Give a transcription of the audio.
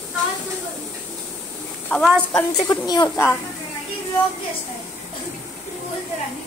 आवाज कम से कुछ नहीं होता।